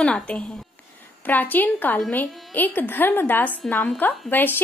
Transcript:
सुनाते हैं। प्राचीन काल में एक धर्मदास नाम का वैश्य।